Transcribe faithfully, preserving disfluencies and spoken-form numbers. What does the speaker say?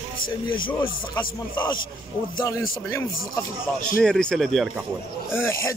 سامية جوج، الزنقة ثمنطاش، والدار اللي نصب عليهم في الزنقة ثلاثطاش. شنو هي الرسالة ديالك أخويا؟ أه.